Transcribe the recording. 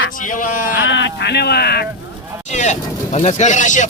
50 कर. 1300.